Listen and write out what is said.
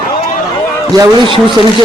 यावेळी शिवसेनेचे.